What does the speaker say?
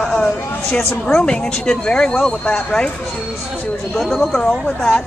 She had some grooming, and she did very well with that, right? She was a good little girl with that.